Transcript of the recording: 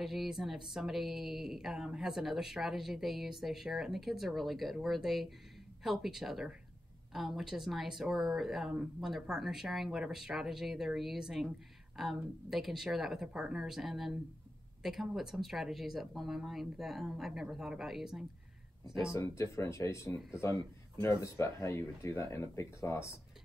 And if somebody has another strategy they use, they share it. And the kids are really good where they help each other, which is nice. Or when they're partner sharing, whatever strategy they're using, they can share that with their partners. And then they come up with some strategies that blow my mind that I've never thought about using. Okay, so differentiation, because I'm nervous about how you would do that in a big class.